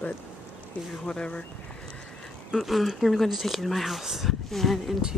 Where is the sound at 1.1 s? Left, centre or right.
Left.